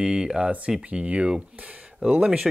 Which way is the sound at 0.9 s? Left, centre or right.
Right.